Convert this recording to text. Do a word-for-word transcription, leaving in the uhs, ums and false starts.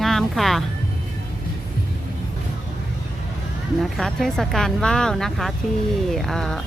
งามค่ะ นะคะ เทศกาลว่าวนะคะที่เอ่อ